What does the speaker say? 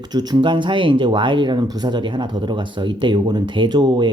중간 사이에 이제 while이라는 부사절이 하나 더 들어갔어. 이때 요거는 대조의.